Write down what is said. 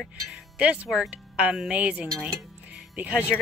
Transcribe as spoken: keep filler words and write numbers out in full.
This worked amazingly because you're